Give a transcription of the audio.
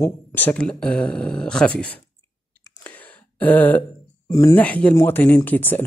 بشكل خفيف. من ناحية المواطنين كيتسائلوا.